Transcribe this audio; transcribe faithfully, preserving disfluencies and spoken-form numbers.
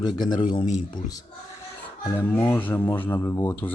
Generują mi impuls. Ale może można by było to.